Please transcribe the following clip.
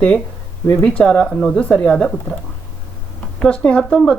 ವ್ಯಭಿಚಾರ ಅನ್ನೋದು ಸರಿಯಾದ ಉತ್ತರ. ಪ್ರಶ್ನೆ 19.